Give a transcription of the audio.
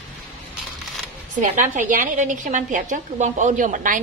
សម្រាប់ដើមឆៃយ៉ានេះដូចនេះខ្ញុំបានប្រាប់ចឹងគឺបងប្អូនយកមកដៃ។